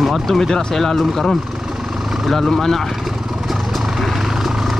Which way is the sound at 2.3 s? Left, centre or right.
Centre.